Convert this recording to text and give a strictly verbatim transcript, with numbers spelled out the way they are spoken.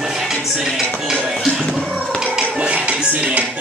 What happened to that boy? What happened to that